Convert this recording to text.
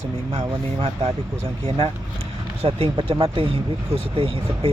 Mahāvane mahatā bhikkhusaṅghena saddhiṃ pañcamattehi bhikkhusatehi